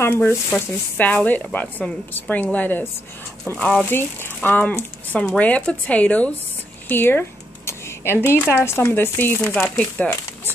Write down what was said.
Cucumbers for some salad. I bought some spring lettuce from Aldi. Some red potatoes here. And these are some of the seasons I picked up.